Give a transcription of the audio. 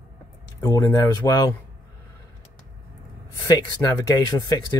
All in there as well. Fixed navigation, fixed